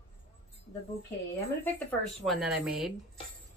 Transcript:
The bouquet. I'm going to pick the first one that I made.